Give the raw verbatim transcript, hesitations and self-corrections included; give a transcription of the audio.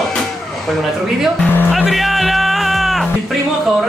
Poi un altro video. Adriana! Il primo corre.